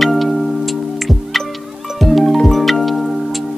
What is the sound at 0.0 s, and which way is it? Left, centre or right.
Music, centre.